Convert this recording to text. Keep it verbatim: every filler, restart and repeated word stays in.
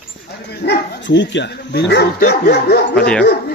Soğuk ya. Benim soğukta hep böyle. Hadi ya.